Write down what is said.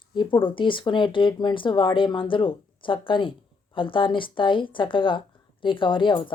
ఇప్పుడు తీసుకునే ట్రీట్మెంట్స్, వాడే మందులు చక్కని ఫలితాన్ని ఇస్తాయి, చక్కగా రికవరీ అవుతారు.